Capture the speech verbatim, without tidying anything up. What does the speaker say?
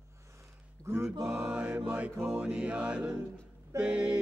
Goodbye, my Coney Island.